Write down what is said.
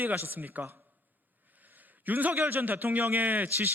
가셨습니까? 윤석열 전 대통령의 지시.